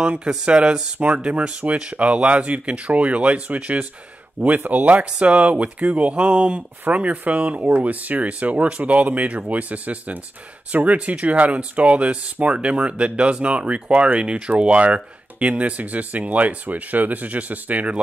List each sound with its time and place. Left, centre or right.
0.0 s speech: right